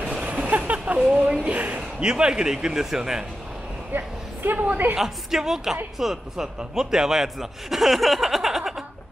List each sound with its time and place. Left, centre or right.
0.2 s a sound: right
1.4 s speech: right
2.0 s a man's voice: right
3.9 s a woman's voice: right
4.9 s a man's voice: centre